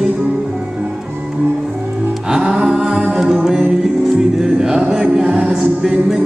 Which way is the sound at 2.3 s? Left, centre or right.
Centre.